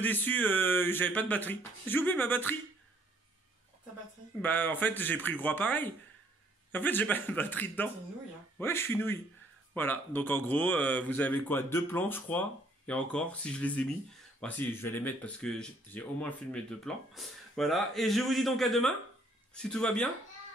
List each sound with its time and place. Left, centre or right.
0.0 s speech: centre
4.4 s speech: centre